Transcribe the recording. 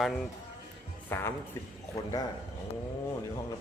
ณ30 คนได้ โอ้นี่ห้องรับ